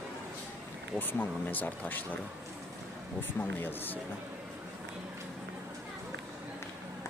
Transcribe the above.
Osmanlı mezar taşları, Osmanlı yazısıyla.